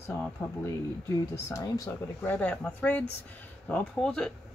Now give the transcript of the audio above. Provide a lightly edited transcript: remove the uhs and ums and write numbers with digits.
So I'll probably do the same. So I've got to grab out my threads. So I'll pause it.